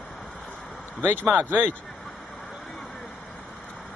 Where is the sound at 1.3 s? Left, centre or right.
Right.